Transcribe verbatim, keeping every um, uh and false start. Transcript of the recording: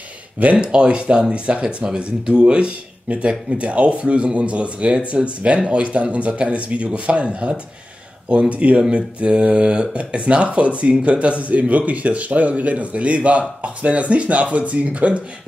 Wenn euch dann, ich sag jetzt mal, wir sind durch mit der, mit der Auflösung unseres Rätsels, wenn euch dann unser kleines Video gefallen hat und ihr mit, äh, es nachvollziehen könnt, dass es eben wirklich das Steuergerät, das Relais war, auch wenn ihr es nicht nachvollziehen könnt,